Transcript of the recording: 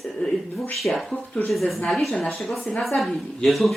Dwóch świadków, którzy zeznali, że naszego syna zabili. Jest dwóch.